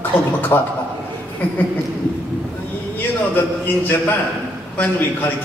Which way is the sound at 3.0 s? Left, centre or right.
Left.